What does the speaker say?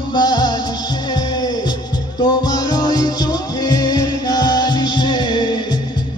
বালিশে, তোমার ওই চোখের নালিশে।